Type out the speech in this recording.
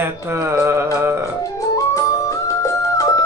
ব্যথা।